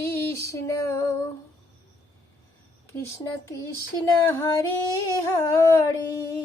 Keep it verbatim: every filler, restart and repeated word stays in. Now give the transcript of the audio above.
Krishna Krishna Krishna Hare Hare.